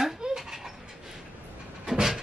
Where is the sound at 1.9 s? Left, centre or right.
Centre.